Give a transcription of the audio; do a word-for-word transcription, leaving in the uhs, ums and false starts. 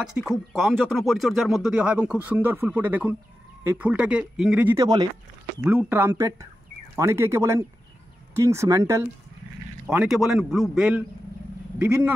গাছটি খুব কম যত্ন পরিচর্যার মধ্য দিয়ে হয় এবং খুব সুন্দর ফুল ফোটে। দেখুন, এই ফুলটাকে ইংরেজিতে বলে ব্লু ট্রাম্পেট, অনেকে একে বলেন কিংস ম্যান্টেল, অনেকে বলেন ব্লু বেল, বিভিন্ন।